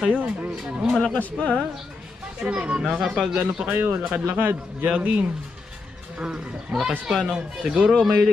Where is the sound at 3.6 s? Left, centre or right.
Right.